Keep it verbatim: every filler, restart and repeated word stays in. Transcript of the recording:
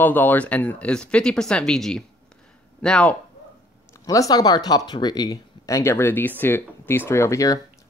dollars and is fifty percent V G. Now, let's talk about our top three and get rid of these two, these three over here.